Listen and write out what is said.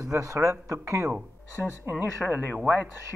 The threat to kill. Since initially white.